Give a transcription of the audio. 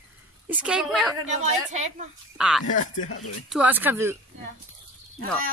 I skal ikke med. Jeg må ikke tabe mig. Nej, Ja, det har du ikke. Du er også gravid. Ja. Nå.